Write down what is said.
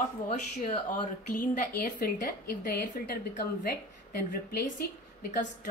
Wash or clean the air filter. If the air filter become wet, then replace it, because